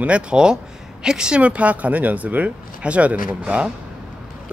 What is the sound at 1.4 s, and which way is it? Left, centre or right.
Speech, right.